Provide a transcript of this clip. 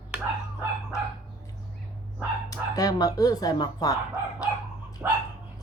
แกงหมากอึใส่หมากฝัก